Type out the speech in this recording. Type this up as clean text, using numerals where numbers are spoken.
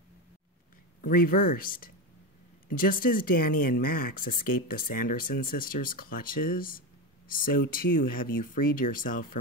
Reversed. Just as Danny and Max escaped the Sanderson sisters' clutches, so too have you freed yourself from